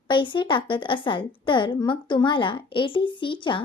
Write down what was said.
पैसे टाकत असाल तर मग तुम्हाला 80Cच्या.